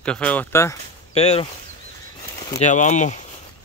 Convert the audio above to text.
Qué feo está, pero ya vamos.